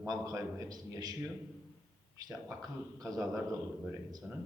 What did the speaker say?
Mal kaybı hepsini yaşıyor. İşte akıl kazaları da olur böyle insanın.